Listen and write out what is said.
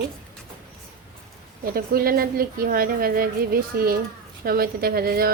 এটা কুইলা না দিলে কি হয়, দেখা যায় যে বেশি সময়তে দেখা যায় যে।